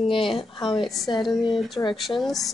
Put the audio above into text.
It how it said in the directions.